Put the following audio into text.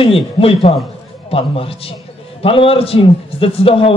Mój pan, pan Marcin. Pan Marcin zdecydował.